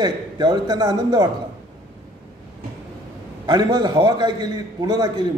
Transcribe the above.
त्यावेळेस त्यांना आनंद वाटला. आणि मग हवा काय केली, तुलना केली.